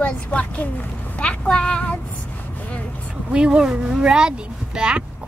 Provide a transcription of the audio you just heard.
Was walking backwards and we were running backwards.